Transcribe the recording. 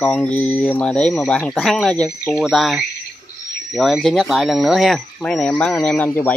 Còn gì mà để mà bàn tán nó chứ Kubota. Rồi em xin nhắc lại lần nữa ha, máy này em bán anh em 5,7 triệu.